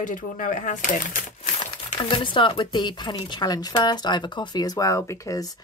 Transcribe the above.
Will know it has been. I'm going to start with the penny challenge first. I have a coffee as well because